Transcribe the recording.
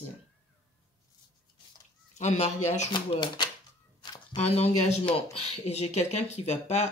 Un mariage ou un engagement. Et j'ai quelqu'un qui va pas.